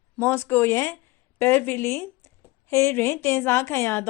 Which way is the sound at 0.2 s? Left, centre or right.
Left.